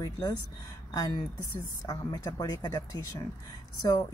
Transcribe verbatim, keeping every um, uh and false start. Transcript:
Weight loss, and this is uh, metabolic adaptation. So.